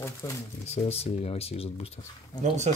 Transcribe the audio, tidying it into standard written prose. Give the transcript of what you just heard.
Et ça, c'est, oui, c'est les autres boosters. Non, ça.